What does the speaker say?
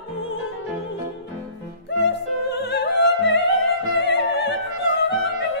Que.